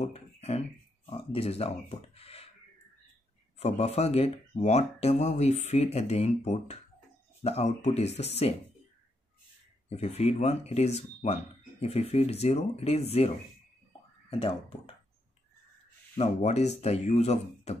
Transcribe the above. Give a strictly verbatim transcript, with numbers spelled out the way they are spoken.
And uh, this is the output. For buffer gate, whatever we feed at the input, the output is the same. If we feed one, it is one. If we feed zero, it is zero at the output. Now what is the use of the